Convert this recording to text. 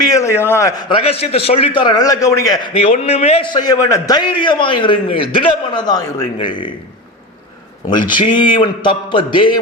புரியலையா? ரகசியத்தை சொல்லித்தர, நல்ல கவனிங்க. நீ ஒண்ணுமே செய்ய வேண்டாம், தைரியமா இருங்கள், திடமனதா இருங்கள். உங்கள் ஜீவன் தப்ப தேவ.